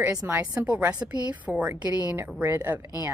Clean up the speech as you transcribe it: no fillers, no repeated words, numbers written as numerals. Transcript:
Here is my simple recipe for getting rid of ants.